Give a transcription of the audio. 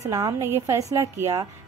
ने ये फ़ैसला किया।